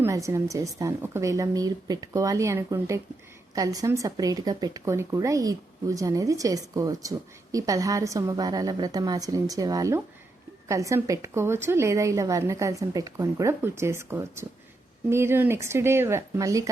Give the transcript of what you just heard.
నిమజ్జనం చేస్తాను. ఒకవేళ మీరు పెట్టుకోవాలి అనుకుంటే కలసం సపరేట్గా పెట్టుకొని కూడా ఈ పూజ అనేది చేసుకోవచ్చు. ఈ 16 సోమవారాల వ్రతం ఆచరించే వాళ్ళు కలసం పెట్టుకోవచ్చు, లేదా ఇలా వర్ణ కలసం పెట్టుకొని కూడా పూజ చేసుకోవచ్చు. మీరు నెక్స్ట్ డే మళ్ళీ.